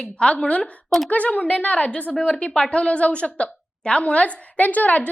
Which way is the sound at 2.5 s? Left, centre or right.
Left.